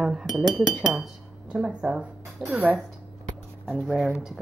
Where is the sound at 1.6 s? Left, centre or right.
Right.